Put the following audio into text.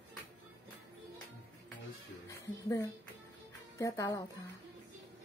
不要打扰他。